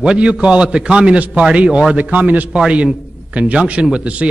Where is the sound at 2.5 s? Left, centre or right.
Centre.